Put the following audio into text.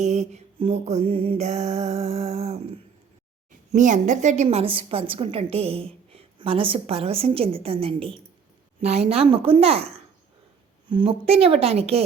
ముకుంద. మీ అందరితోటి మనసు పంచుకుంటుంటే మనసు పరవశం చెందుతుందండి. నాయనా ముకుంద, ముక్తినివ్వటానికే.